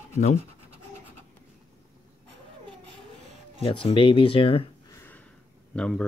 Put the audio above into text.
No. Got some babies here. Number